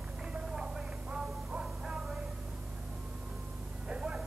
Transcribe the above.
Stephen Murphy from Rosscarbery in West.